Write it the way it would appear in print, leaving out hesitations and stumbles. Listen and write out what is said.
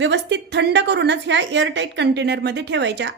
व्यवस्थित थंड करूनच ह्या एअरटाईट कंटेनरमध्ये ठेवायच्या.